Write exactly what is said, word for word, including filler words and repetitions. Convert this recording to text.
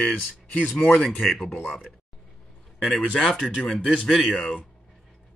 Is he's more than capable of it. And it was after doing this video.